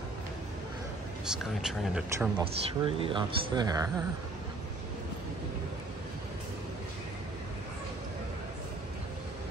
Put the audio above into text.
SkyTrain to Terminal 3 up there.